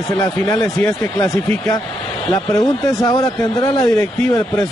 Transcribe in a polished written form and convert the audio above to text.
En las finales, si es que clasifica. La pregunta es ahora, ¿tendrá la directiva el presupuesto?